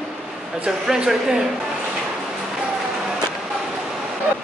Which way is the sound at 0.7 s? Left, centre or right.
Centre.